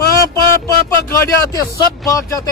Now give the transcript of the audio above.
पा पा पा पा गाड़ियां आती है, सब भाग जाते।